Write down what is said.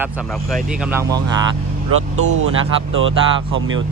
ครับสำหรับใครที่กำลังมองหารถตู้นะครับ Toyota Commuter.